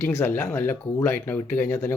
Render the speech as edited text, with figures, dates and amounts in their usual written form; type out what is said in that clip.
അല്ല, നല്ല കൂളായിട്ടുണ്ടാവും. ഇട്ട് കഴിഞ്ഞാൽ തന്നെ.